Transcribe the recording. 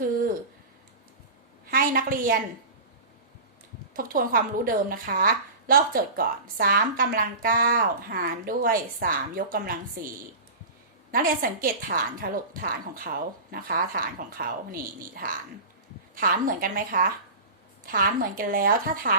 คือ ให้นักเรียน ทบทวนความรู้เดิมนะคะ ลอกโจทย์ก่อน 3กำลัง 9 หารด้วย 3 ยกกำลัง 4 นักเรียนสังเกตฐานค่ะลูกฐานของเขานะคะ ฐานของเขานี่ฐานเหมือนกันไหมคะ ฐานเหมือนกันแล้วถ้าฐาน